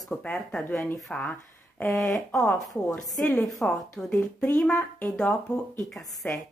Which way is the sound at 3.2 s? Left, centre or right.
Centre.